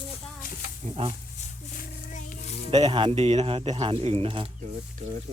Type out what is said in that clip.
เอา ได้อาหารดีนะคะ ได้อาหารอึ่งนะคะ เกิดเกิด